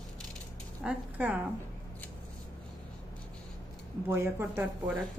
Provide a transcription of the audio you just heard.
Acá voy a cortar por acá.